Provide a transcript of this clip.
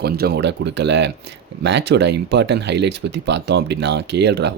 கொஞ்சம் கூட கொடுக்கல. மேட்சோட இம்பார்ட்டன்ட் ஹைலைட்ஸ் பற்றி பார்த்தோம் அப்படின்னா கேஎல் ராகுல்.